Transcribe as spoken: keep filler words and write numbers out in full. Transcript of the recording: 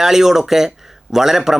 മലയാളിയോടൊക്കെ വളരെ.